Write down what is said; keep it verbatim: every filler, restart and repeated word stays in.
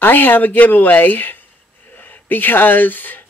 I have a giveaway because